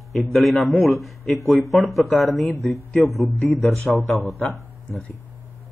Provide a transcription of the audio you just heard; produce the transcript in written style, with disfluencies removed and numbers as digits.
એકદળીના મૂળ એ કોઈ પણ પ્રકારની દ્વિતીય વૃદ્ધિ દર્શાવતા હોતા નથી.